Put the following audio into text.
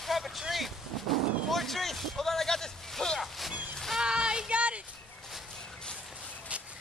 Crap, a tree! More trees! Hold on, I got this. Ah, you got it!